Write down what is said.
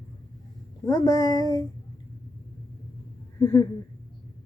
Bye-bye.